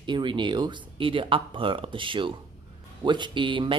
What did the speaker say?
Irenaeus is the upper of the shoe, which is